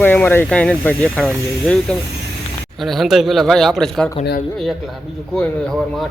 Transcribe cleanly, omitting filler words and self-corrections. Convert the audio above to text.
અમારે કાંઈ નથી ભાઈ દેખાડવાની જેવું. જોયું તમે? અને હંતાઈ પેલા ભાઈ આપણે જ કારખાને આવ્યો એકલા, બીજું કોઈ નહીં. સવારમાં.